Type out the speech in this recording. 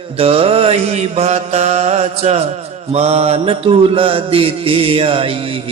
दही भाताचा मान तुला देते आई.